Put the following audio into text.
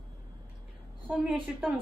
后面是动。